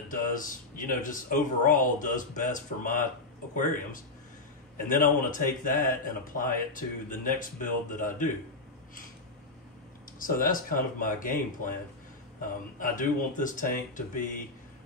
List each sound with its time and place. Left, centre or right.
0.1 s speech: left
10.1 s speech: left
12.7 s speech: left